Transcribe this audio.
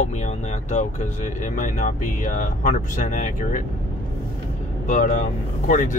Me on that though, because it might not be 100% accurate. But according to